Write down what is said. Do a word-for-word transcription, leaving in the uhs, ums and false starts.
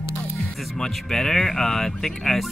This is much better. Uh, I think I